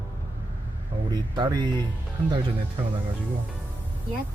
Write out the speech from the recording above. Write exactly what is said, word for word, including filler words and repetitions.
어, 우리 딸이 한 달 전에 태어나가지고. 약.